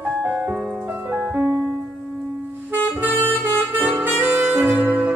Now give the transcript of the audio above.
(no speech)